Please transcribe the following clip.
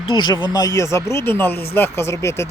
Дуже вона є забруднена, але злегка зробити.